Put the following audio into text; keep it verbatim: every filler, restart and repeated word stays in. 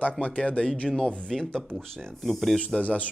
Tá com uma queda aí de noventa por cento no preço das ações.